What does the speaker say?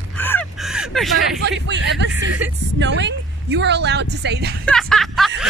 Okay. My mom's like, if we ever see it snowing, you are allowed to say that.